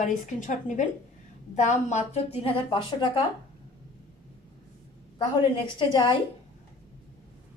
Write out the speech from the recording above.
Screenshot নেবেন। দাম মাত্র 3500 টাকা। তাহলে নেক্সটে যাই।